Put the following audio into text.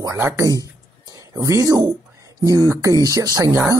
Của lá cây. Ví dụ như cây sẽ xanh lá.